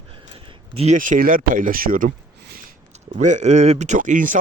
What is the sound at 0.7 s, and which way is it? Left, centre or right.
A man's voice, right.